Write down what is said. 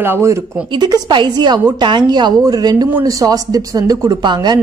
இருக்கும். இதுக்கு ஸ்பைசியாவோ டேங்கியாவோ ஒரு 2-3 சாஸ் டிப்ஸ் வந்து கொடுப்பாங்க.